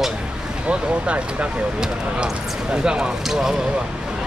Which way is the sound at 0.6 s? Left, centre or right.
Right.